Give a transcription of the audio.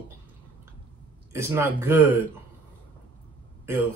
It's not good if